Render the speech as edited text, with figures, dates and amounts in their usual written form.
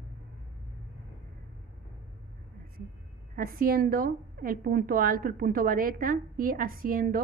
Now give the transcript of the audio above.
Así, haciendo el punto alto, el punto vareta, y haciendo